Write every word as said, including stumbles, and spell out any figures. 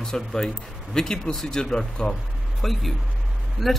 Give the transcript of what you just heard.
Sponsored by wiki procedure dot com for you. Let